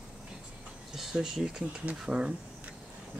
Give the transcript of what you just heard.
Just so you can confirm.